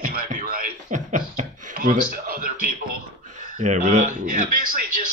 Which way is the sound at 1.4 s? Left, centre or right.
Right.